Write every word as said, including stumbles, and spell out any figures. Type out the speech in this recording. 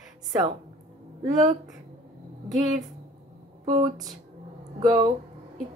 São look, give, put, go e.